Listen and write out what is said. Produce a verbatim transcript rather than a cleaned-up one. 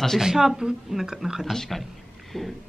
確かに。シャープなかな感じ。確かに。こう。